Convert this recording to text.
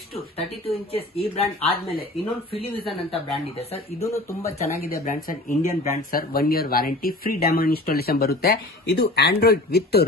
32 inches ಈ brand ಆದ್ಮೇಲೆ ಇನ್ನೊಂದು ಫಿಲಿವಿಸನ್ ಅಂತ ಬ್ರಾಂಡ್ ಇದೆ ಸರ್. ಇದನ್ನು ತುಂಬಾ ಚೆನ್ನಾಗಿದೆ brand sir, Indian brand sir. 1 year warranty, free demo installation ಬರುತ್ತೆ. ಇದು ಆಂಡ್ರಾಯ್ಡ್ ವಿತ್.